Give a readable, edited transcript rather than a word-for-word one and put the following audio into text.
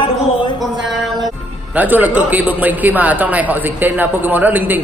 Đúng rồi, con ra. Nói chung là cực kỳ bực mình khi mà trong này họ dịch tên Pokemon rất linh tinh.